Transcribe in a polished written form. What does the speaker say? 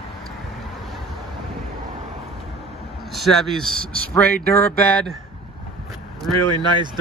Chevy's spray Durabed, really nice